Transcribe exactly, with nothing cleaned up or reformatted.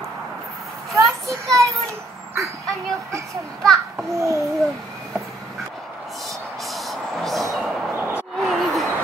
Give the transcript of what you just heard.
Try to go on, on your bottom back.